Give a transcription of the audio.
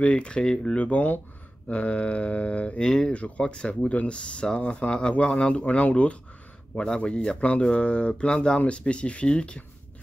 Créer le banc. Et je crois que ça vous donne ça. Enfin, avoir l'un ou l'autre. Voilà, vous voyez, il y a plein d'armes spécifiques.